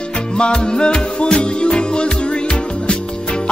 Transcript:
My love for you was real.